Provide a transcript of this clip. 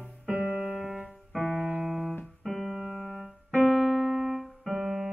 (no speech)